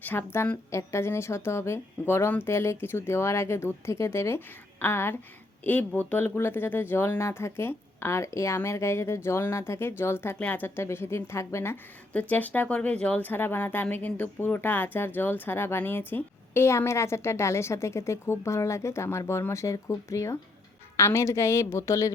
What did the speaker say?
সাবধান একটা জিনিস হতে হবে, গরম তেলে কিছু দেওয়ার আগে দূর থেকে দেবে। আর এই বোতলগুলোতে যাতে জল না থাকে, আর এই আমের গায়ে যাতে জল না থাকে, জল থাকলে আচারটা বেশি দিন থাকবে না। তো চেষ্টা করবে জল ছাড়া বানাতে। আমি কিন্তু পুরোটা আচার জল ছাড়া বানিয়েছি। এই আমের আচারটা ডালের সাথে খেতে খুব ভালো লাগে, তো আমার বরমশাইয়ের খুব প্রিয়। আমের গায়ে বোতলের।